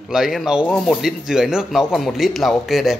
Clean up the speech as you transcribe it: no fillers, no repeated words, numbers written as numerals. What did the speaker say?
Lấy nấu 1,5 lít nước, nấu còn 1 lít là ok đẹp.